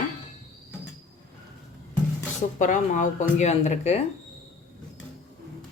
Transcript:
சூப்பராக மாவு பொங்கி வந்திருக்கு.